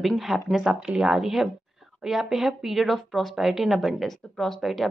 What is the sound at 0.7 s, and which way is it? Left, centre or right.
Speech, right.